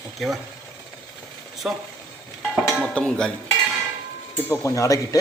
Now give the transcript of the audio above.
ஓகேவா? ஸோ மொத்தமும் காலி. இப்போ கொஞ்சம் அடக்கிட்டு.